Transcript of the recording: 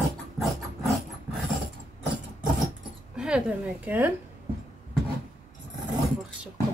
هذا ما كان.